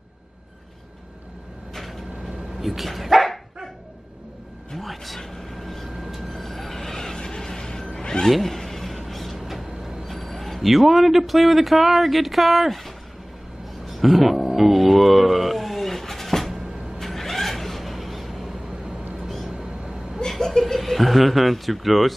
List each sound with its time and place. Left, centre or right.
1.7 s dog: centre
4.7 s a sound: centre
5.9 s vehicle: centre
8.3 s vehicle: centre
10.0 s a man's voice: centre
13.8 s a sound: centre
18.7 s vehicle: centre
20.2 s chuckle: centre